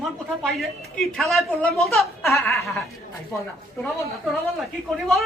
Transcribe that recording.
আমার কোথা পাই রে, কি ঠেলায় পড়লাম বলতো? হ্যাঁ, বল না, তোরা বল না, তোরা বল না, কি করি বল।